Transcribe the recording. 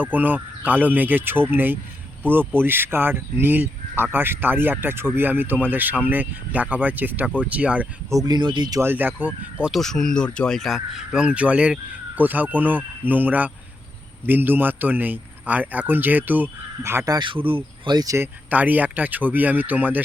কোনো কালো মেঘের ছোপ নেই, পুরো পরিষ্কার নীল আকাশ। তারই একটা ছবি আমি তোমাদের সামনে দেখাবার চেষ্টা করছি। আর হুগলি নদীর জল দেখো কত সুন্দর জলটা, এবং জলের কোথাও কোনো নোংরা বিন্দুমাত্র নেই। আর এখন যেহেতু ভাটা শুরু হয়েছে, তারই একটা ছবি আমি তোমাদের।